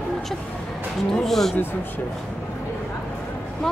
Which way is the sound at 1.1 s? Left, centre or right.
Centre.